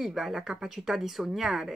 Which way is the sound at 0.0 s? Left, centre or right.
Centre.